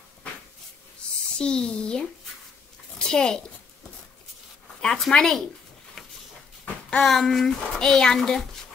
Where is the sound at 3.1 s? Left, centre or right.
Centre.